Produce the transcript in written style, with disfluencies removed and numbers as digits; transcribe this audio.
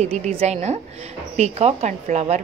ఇది design peacock and flower.